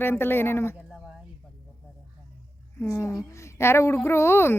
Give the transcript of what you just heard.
ಅಂತೆಲ್ಲ ಏನೇನು. ಹ್ಞೂ, ಯಾರೋ ಹುಡುಗರು.